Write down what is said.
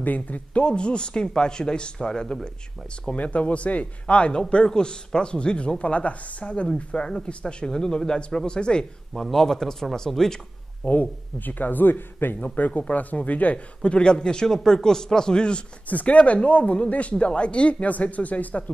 Dentre todos os Kenpachi da história do Bleach. Mas comenta você aí. Ah, e não perca os próximos vídeos, vamos falar da Saga do Inferno que está chegando novidades para vocês aí. Uma nova transformação do Ichigo ou de Kazui. Bem, não perca o próximo vídeo aí. Muito obrigado por quem assistiu, não perca os próximos vídeos. Se inscreva, é novo, não deixe de dar like e minhas redes sociais está tudo.